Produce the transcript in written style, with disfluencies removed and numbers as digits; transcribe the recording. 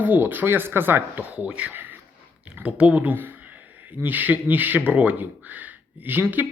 Вот, що я сказати то хочу по поводу ніщебродів. Жінки.